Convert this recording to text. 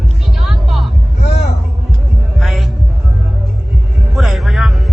สิยอมบอก เออ ไป ผู้ใดบ่ยอม